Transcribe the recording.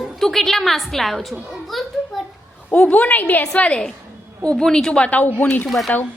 તું કેટલા માસ્ક લાવ્યો છું? ઊભું નહીં, બેસવા દે. ઊભું નીચું બતાવ, ઊભું નીચું બતાવ.